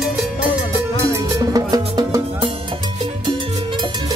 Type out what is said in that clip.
Toda la cara y.